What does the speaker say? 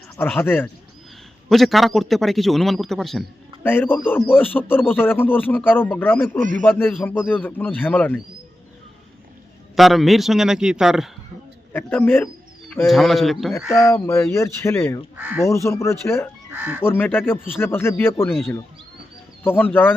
আর হাতে আছে। বলছে কারা করতে পারে কিছু অনুমান করতে পারছেন? না, এরকম তো ওর বয়স 70 বছর, এখন তো ওর সঙ্গে কারো গ্রামে কোনো বিবাদ নেই, সম্পত্তি কোনো ঝামেলা নেই। তার মেয়ের সঙ্গে নাকি তার একটা মেয়ের ঝামেলা ছিল একটা? একটা ইয়ের ছেলে, বহর হোসেনপুরের ছেলে, ওর মেয়েটাকে ফুসলে ফাসলে বিয়ে করে নিয়েছিল। তখন জানা।